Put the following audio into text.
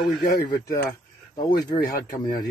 We go, but always very hard coming out here.